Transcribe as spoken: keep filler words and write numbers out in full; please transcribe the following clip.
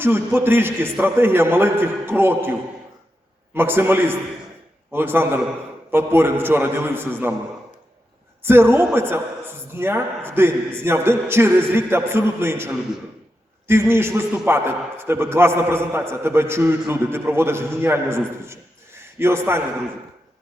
Чуть, потрішки, стратегія маленьких кроків. Максималіст Олександр Подпорін вчора ділився з нами. Це робиться з дня в день, з дня в день, через рік ти абсолютно інша людина. Ти вмієш виступати, в тебе класна презентація, тебе чують люди, ти проводиш геніальні зустрічі. І останнє, друзі.